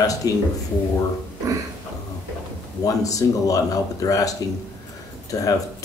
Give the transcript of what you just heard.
Asking for one single lot now, but they're asking to have